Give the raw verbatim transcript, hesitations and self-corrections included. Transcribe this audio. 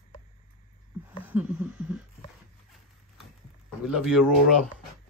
We love you, Aurora.